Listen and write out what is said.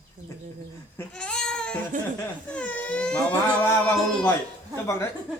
มา มา มา มา ของลูกข่อย เจ้าบังได้